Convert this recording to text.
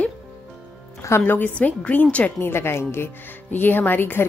हम लोग इसमें ग्रीन चटनी लगाएंगे। ये हमारी घर